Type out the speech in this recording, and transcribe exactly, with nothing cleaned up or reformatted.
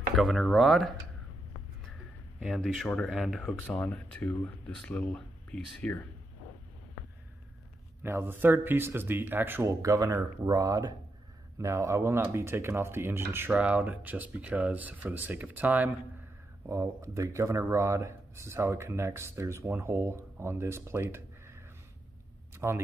Governor rod, and the shorter end hooks on to this little piece here. Now the third piece is the actual governor rod. Now I will not be taking off the engine shroud just because for the sake of time. Well, the governor rod, this is how it connects. There's one hole on this plate. On the